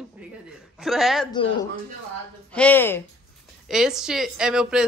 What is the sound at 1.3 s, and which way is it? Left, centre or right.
A woman's voice, centre.